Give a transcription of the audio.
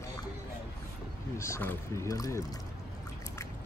Wie Southie hier leben.